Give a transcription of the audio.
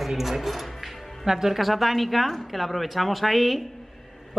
La tuerca satánica, que la aprovechamos ahí.